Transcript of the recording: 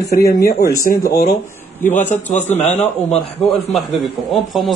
ريال، 120 الاورو. اللي بغات تتواصل معنا ومرحبا وألف مرحبا بكم. En promotion.